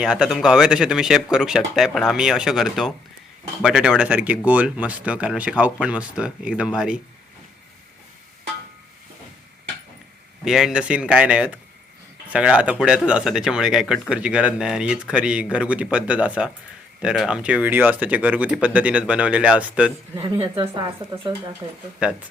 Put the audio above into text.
आता तुमका हवे तसे तुम्ही शेप करूक शकताय, पण आम्ही अशें करतो बटाटे वड्यासारखे गोल मस्त, कारण असे खाऊक पण मस्त एकदम भारी. Behind the scene काय नाही होत, सगळं आता पुढ्यातच असा, त्याच्यामुळे काय कट करची गरज नाही. आणि हीच खरी घरगुती पद्धत असा. तर आमचे व्हिडिओ असतात ते घरगुती पद्धतीनेच बनवलेले असतात. आणि आम्ही याचं असं असं तसंच दाखवतो. त्याच.